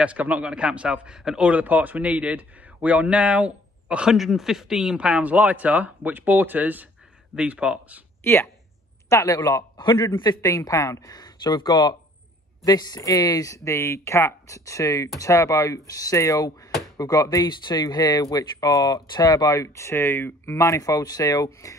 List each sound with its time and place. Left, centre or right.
0.0 s a man's voice: centre
8.2 s speech: centre